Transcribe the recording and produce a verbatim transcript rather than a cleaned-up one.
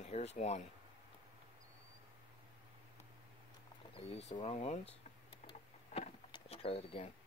Here's one. Did I use the wrong ones? Let's try that again.